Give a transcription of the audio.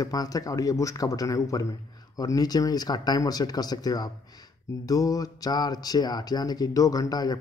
5 तक। और ये बूस्ट का बटन है ऊपर में, और नीचे में इसका टाइमर सेट कर सकते हो आप 2 4 6 8, यानी कि 2 घंटा या।